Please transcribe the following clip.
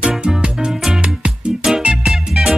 (no speech)